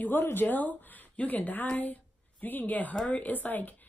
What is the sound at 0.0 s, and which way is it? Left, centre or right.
A woman's voice, left.